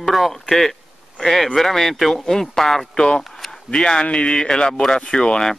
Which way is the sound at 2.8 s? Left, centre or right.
Left.